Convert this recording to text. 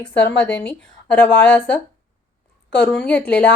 मिक्सरमध्ये मी रवाळ असं करून घेतलेलं.